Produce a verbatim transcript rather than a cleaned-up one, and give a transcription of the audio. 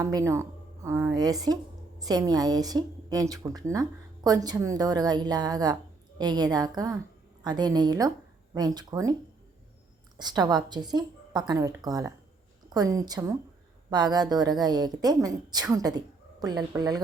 Bambino వేసి సేమియా వేసి వేయించుకుంటున్నా. కొంచెం దోరగా ఇలాగా వేగేదాకా అదే నెయ్యిలో వేయించుకొని స్టవ్ ఆఫ్ చేసి పక్కన పెట్టుకోవాలి. కొంచెము బాగా దోరగా వేగితే మంచిగా ఉంటుంది, పుల్లలు పుల్లలుగా.